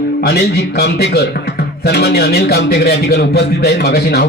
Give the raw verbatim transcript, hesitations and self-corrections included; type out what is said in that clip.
अनिलजी कामतेकर, सन्मान्य अनिल कामतेकर या ठिकाणी उपस्थित आहेत. मागाशी नाव.